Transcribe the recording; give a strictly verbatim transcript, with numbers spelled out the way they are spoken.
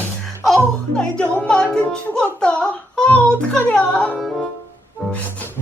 어우, 나 이제 엄마한테 죽었다. 아, 어떡하냐.